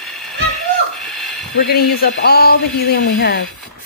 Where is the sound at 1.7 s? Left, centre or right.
Left.